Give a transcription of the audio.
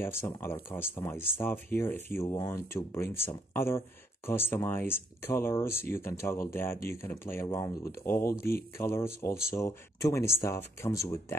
Have some other customized stuff here. If you want to bring some other customized colors, you can toggle that. You can play around with all the colors. Also, too many stuff comes with that.